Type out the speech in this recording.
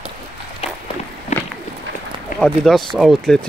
Adidas Outlet.